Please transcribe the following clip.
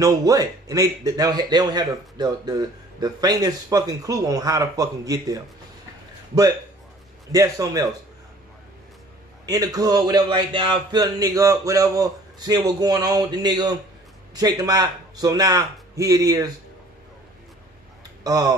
Know what? And they don't have the faintest fucking clue on how to fucking get there. But that's something else. In the club, whatever like that, I feel the nigga up, whatever, seeing what's going on with the nigga, check them out. So now, here it is.